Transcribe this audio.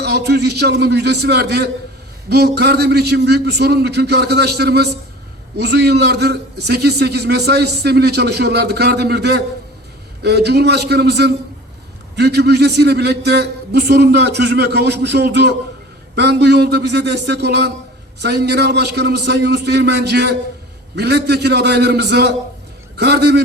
600 işçi alımı müjdesi verdi. Bu Kardemir için büyük bir sorundu. Çünkü arkadaşlarımız uzun yıllardır 8-8 mesai sistemiyle çalışıyorlardı Kardemir'de. Cumhurbaşkanımızın dünkü müjdesiyle birlikte bu sorun da çözüme kavuşmuş oldu. Ben bu yolda bize destek olan Sayın Genel Başkanımız Sayın Yunus Değirmenci'ye, milletvekili adaylarımıza, Kardemir